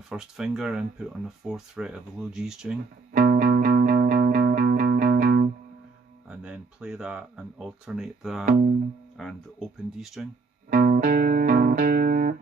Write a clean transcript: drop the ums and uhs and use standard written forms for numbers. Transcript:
First finger and put it on the fourth fret of the low G string, and then play that and alternate that and the open D string.